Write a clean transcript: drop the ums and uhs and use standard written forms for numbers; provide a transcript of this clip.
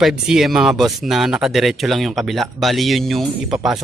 5 cm mga boss na nakadiretso lang yung kabila. Bali yun yung ipapasok.